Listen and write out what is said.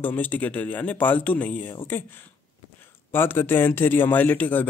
Domesticated यानी पालतू नहीं है। ओके, बात करते हैं एंथेरिया माइलेटिका के।